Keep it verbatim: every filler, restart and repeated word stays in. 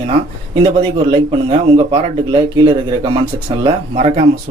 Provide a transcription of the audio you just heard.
இந்த பதிவுக்கு ஒரு லைக் பண்ணுங்கள். உங்கள் பாராட்டுக்களை கீழே இருக்கிற கமெண்ட் செக்ஷனில் மறக்காமல்.